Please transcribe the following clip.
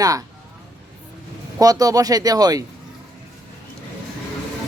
না, কত বসাইতে হয়?